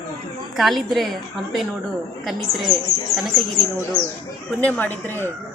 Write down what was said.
ಕಾಲಿದ್ರೆ ಹಂಪೆ ನೋಡು, ಕಣ್ಣಿದ್ರೆ ಕನಕಗಿರಿ ನೋಡು, ಪುಣ್ಯ ಮಾಡಿದರೆ.